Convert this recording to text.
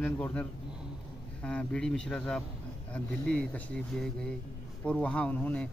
Governor BD Mishra साहब दिल्ली तशरीफ़ ले गए और वहाँ उन्होंने।